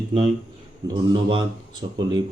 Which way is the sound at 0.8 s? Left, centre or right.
Centre.